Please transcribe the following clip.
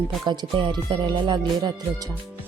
स्वयंपाकाची तयारी करायला लागले रात्रच्या.